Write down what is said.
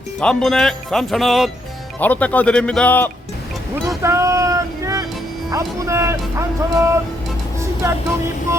3분에 3,000원 바로 닦아드립니다. 구두 닦기 3분에 3,000원. 시장통 입구.